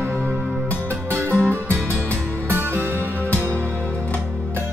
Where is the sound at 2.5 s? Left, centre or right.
Right.